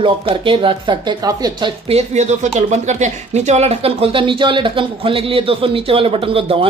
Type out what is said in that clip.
Lock करके रख सकते हैं। काफी अच्छा स्पेस भी है दोस्तों। चलो बंद करते हैं, नीचे वाला ढक्कन खोलते हैं। नीचे वाले ढक्कन को खोलने के लिए दोस्तों नीचे वाले बटन को दबाना।